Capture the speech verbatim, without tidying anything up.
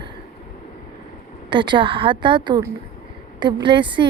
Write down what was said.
त्याच्या हातातून ते ब्लेसिंग.